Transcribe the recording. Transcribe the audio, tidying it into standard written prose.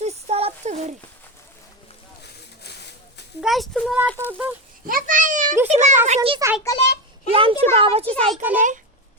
सराफचं घर आहे. गाईस, तुम्हाला आठवतो? दिसलं असेल. सायकल आहे. ही आमची बाबाची सायकल आहे.